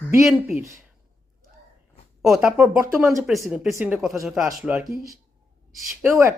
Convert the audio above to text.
বিএনপির, ও তারপর বর্তমান যে প্রেসিডেন্টের কথা যেহেতু আসলো আর কি, সেও।